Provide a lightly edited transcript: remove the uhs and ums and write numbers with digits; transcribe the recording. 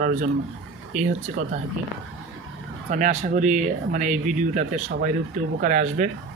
জন্য। এই হচ্ছে কথা আর কি। তো আমি আশা করি মানে এই ভিডিওটাতে সবাই একটু উপকারে আসবে।